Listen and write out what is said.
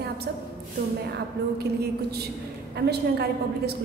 आप सब। तो मैं आप लोगों के लिए कुछ MS Nirankari public school.